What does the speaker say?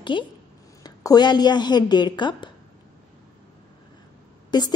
के। खोया लिया है 1.5 कप। पिस्ते।